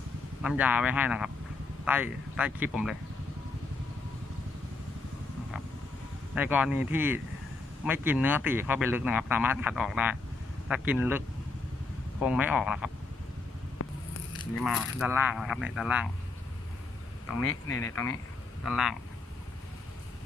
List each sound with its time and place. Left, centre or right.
0.4 s a man's voice: centre
6.3 s a man's voice: centre
12.2 s a man's voice: centre
13.8 s biting: left
14.6 s a man's voice: centre
17.2 s speech: left
17.9 s a man's voice: centre